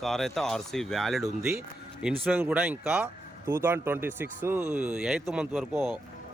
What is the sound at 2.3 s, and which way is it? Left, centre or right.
Speech, centre.